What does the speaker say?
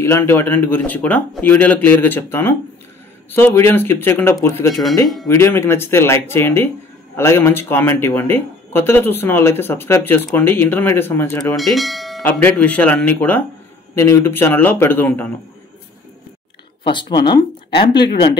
ఇలాంటి వాటి గురించి కూడా ఈ వీడియోలో క్లియర్గా చెప్తాను. సో వీడియోని స్కిప్ చేయకుండా పూర్తిగా చూడండి. వీడియో మీకు నచ్చితే లైక్ చేయండి, అలాగే మంచి కామెంట్ ఇవ్వండి. కొత్తగా చూస్తున్న వాళ్ళైతే సబ్స్క్రైబ్ చేసుకోండి. ఇంటర్మీడియట్కి సంబంధించినటువంటి అప్డేట్ విషయాలన్నీ కూడా నేను యూట్యూబ్ ఛానల్లో పెడుతూ ఉంటాను. ఫస్ట్ మనం యాంప్లిట్యూడ్ అంటే